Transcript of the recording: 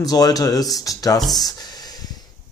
Sollte, ist, dass